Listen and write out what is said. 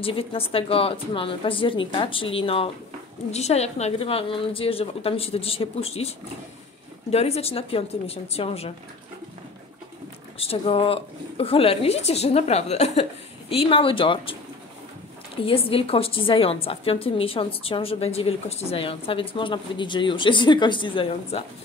19, co mamy, października, czyli no dzisiaj jak nagrywam, mam nadzieję, że uda mi się to dzisiaj puścić. Dory zaczyna piąty miesiąc ciąży. Z czego cholernie się cieszę, naprawdę. I mały George jest wielkości zająca. W piątym miesiącu ciąży będzie wielkości zająca, więc można powiedzieć, że już jest wielkości zająca.